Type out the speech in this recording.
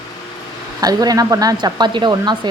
அதுக்கப்புறம் என்ன பண்ணேன், சப்பாத்தியோட ஒன்றா.